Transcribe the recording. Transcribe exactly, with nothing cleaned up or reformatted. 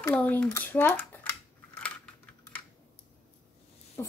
Loading truck.